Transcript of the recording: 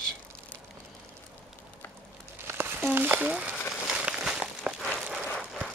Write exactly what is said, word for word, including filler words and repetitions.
And here.